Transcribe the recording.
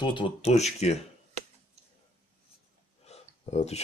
Тут вот точки.